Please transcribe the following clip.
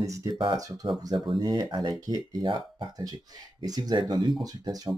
N'hésitez pas surtout à vous abonner, à liker et à partager. Et si vous avez besoin d'une consultation